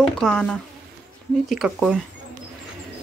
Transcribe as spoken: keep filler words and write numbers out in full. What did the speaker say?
Араукана. Видите, какое?